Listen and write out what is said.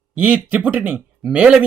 ఈ త్రిపుటిని మేళవి.